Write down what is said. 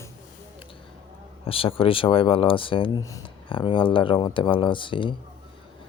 আশা করি সবাই ভালো আছেন। আমি আল্লাহর রহমতে ভালো আছি।